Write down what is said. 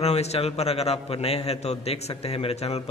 रहा हूँ इस चैनल पर, अगर आप नए हैं तो देख सकते हैं मेरे चैनल पर।